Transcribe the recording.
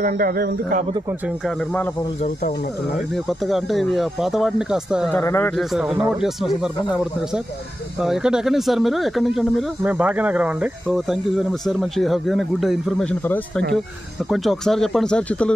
అంటే అదే ఉంది, కాకపోతే కొంచెం ఇంకా నిర్మాణ పనులు జరుగుతూ ఉన్నట్టున్నాయి. ఇది కొత్తగా అంటే ఇవి పాత వాటిని కాస్త రెనోవేట్ చేస్తున్న సందర్భం కనబడుతుంది సార్. ఎక్కడి నుంచి సార్ మీరు? ఎక్కడి నుంచి అండి మీరు? మేము భాగ్యనగరం అండి. Oh, thank you very much sir. మంచి have given good information for us. Thank you. కొంచెం ఒకసారి చెప్పండి సార్, చిత్తలూరు.